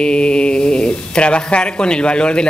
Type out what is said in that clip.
Trabajar con el valor de la